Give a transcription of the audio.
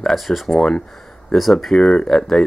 That's just one. This up here,